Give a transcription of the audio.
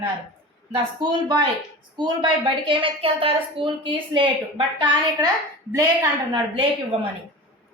The school boy, school boy బడికి ఏం ఎత్తుకెళ్తారు? స్కూల్కి స్లేట్. బట్ కానీ ఇక్కడ బ్లేక్ అంటున్నాడు, బ్లేక్ ఇవ్వమని.